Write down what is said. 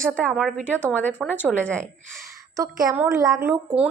সাথে আমার ভিডিও তোমাদের ফোনে চলে যায়। তো কেমন লাগলো, কোন